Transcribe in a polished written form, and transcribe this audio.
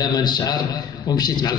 ما نشعر ومشيت مع.